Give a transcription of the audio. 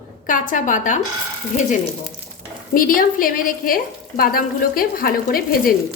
কাঁচা বাদাম ভেজে নেব। মিডিয়াম ফ্লেমে রেখে বাদামগুলোকে ভালো করে ভেজে নিই।